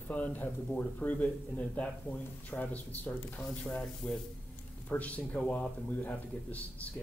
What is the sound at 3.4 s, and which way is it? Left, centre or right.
Speech, centre.